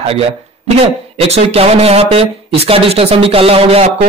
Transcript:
आ गया, ठीक है। 151 है यहाँ पे, इसका डिस्टेंस हम निकालना हो गया आपको।